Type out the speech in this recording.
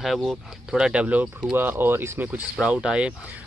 है वो थोड़ा डेवलप हुआ और इसमें कुछ स्प्राउट आए।